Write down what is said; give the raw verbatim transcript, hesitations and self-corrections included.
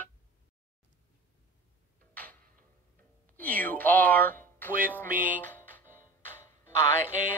You are with me. I am.